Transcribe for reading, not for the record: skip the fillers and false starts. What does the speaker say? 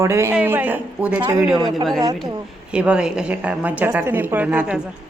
थोड्या वेळाने तर उद्याच्या व्हिडिओमध्ये बघायला भेटेल. हे बघा, हे कशा काय मज्जा करते इकडे नातू.